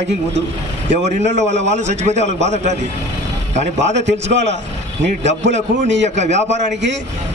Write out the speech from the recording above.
వద్దు. ఎవరి ఇళ్ళల్లో వాళ్ళ వాళ్ళు చచ్చిపోతే వాళ్ళకి బాధ ఉంటుంది, కానీ బాధ తెలుసుకోవాలా. నీ డబ్బులకు నీ యొక్క వ్యాపారానికి.